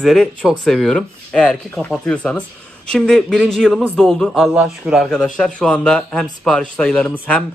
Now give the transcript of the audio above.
Sizleri çok seviyorum. Eğer ki kapatıyorsanız. Şimdi birinci yılımız doldu. Allah'a şükür arkadaşlar. Şu anda hem sipariş sayılarımız hem